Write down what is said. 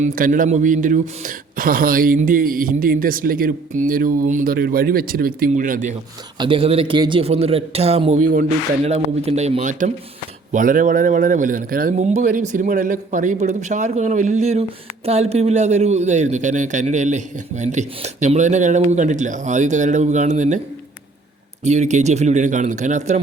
കന്നഡ മൂവീന്റെ ഒരു ഹിന്ദി ഇൻഡസ്ട്രിയിലേക്ക് ഒരു ഒരു എന്താ പറയുക, ഒരു വഴി വെച്ചൊരു വ്യക്തിയും കൂടിയാണ് അദ്ദേഹം. അദ്ദേഹത്തിന്റെ KGF എന്നൊരൊറ്റ മൂവി കൊണ്ട് കന്നഡ മൂവിക്കുണ്ടായ മാറ്റം വളരെ വളരെ വളരെ വലുതാണ്. കാരണം അതിന് മുമ്പ് വരെയും സിനിമകളെല്ലാം അറിയപ്പെടുന്നു, പക്ഷേ ആർക്കും അങ്ങനെ വലിയൊരു താല്പര്യമില്ലാത്തൊരു ഇതായിരുന്നു. കാരണം കന്നഡയല്ലേ, കന്നഡ നമ്മൾ തന്നെ കന്നഡ മൂവി കണ്ടിട്ടില്ല. ആദ്യത്തെ കന്നഡ മൂവി കാണുന്നത് തന്നെ ഈ ഒരു KGFിലൂടെയാണ് കാണുന്നത്. കാരണം അത്ര.